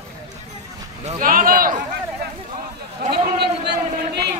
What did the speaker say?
డ్రాలో 11వ జత.